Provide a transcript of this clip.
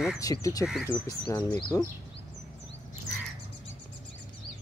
చిట్టు చెట్టు చూపిస్తున్నాను మీకు.